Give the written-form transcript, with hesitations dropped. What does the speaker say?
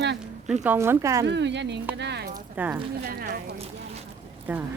หนึ่งกล่องเหมือนกัน ย่าหนิงก็ได้ จ้า มีหลาย จ้า